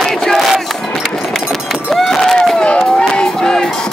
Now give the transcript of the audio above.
Rangers! Let's go Rangers!